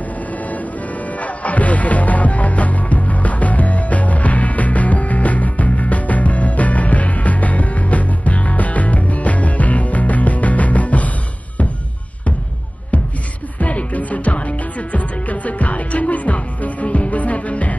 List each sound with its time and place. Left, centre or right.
1.2 s music: left
13.6 s music: left